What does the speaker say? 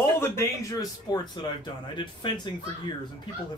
All the dangerous sports that I've done, I did fencing for years, and people have.